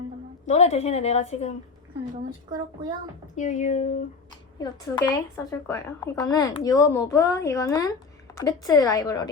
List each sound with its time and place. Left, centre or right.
0.4 s a woman's voice: left
3.3 s a woman's voice: left
4.5 s speech: centre